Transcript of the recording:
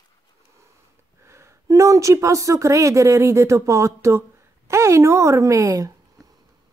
Non ci posso credere, ride Topotto. È enorme!